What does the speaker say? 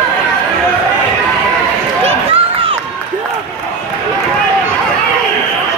Keep going!